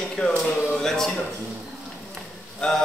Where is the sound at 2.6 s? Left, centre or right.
Centre.